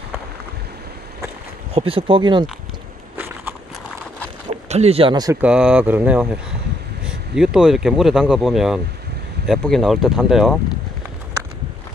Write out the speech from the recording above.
호피석 보기는 틀리지 않았을까 그렇네요. 이것도 이렇게 물에 담가 보면 예쁘게 나올 듯 한데요.